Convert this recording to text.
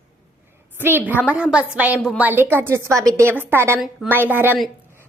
Shri Bhramaramba Swayambhu Mallikarjuna Swamy Devasthanam, Mylaram.